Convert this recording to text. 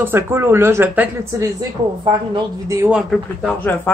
Ce colo-là, je vais peut-être l'utiliser pour faire une autre vidéo un peu plus tard. Je vais faire.